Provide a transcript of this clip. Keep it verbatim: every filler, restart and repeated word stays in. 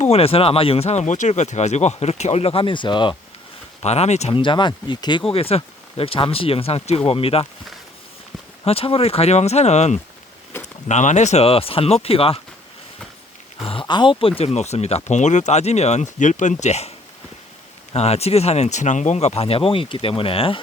부분에서는 아마 영상을 못 찍을 것 같아 가지고 이렇게 올라가면서 바람이 잠잠한 이 계곡에서 이렇게 잠시 영상 찍어 봅니다. 아, 참고로 이 가리왕산은 남한에서 산 높이가 아홉 번째로 높습니다. 봉우리로 따지면 열 번째. 아, 지리산엔 천왕봉과 반야봉이 있기 때문에.